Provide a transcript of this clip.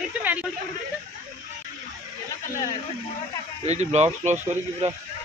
ଏଇଠି blocks flux କରିକି ପୁରା।